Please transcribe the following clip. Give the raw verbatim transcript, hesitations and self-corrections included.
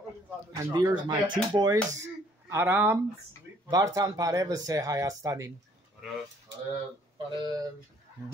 And here's my two boys, Aram, Vartan, բարև ըսե Հայաստանին։ Բարև։ Բարև։